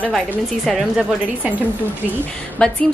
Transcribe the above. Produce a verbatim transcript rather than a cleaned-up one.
Of vitamin C serums. I've already sent him two, three, but seems